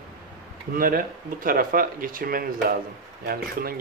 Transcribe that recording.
Bunları bu tarafa geçirmeniz lazım. Yani şunun